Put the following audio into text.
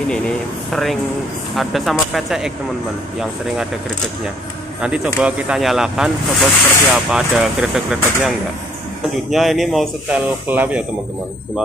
Ini sering ada sama PCX teman-teman, yang sering ada gredeknya. Nanti coba kita nyalakan, coba seperti apa, ada gredek-gredeknya enggak. Selanjutnya ini mau setel klep ya teman-teman.